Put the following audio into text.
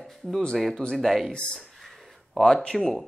210. Ótimo!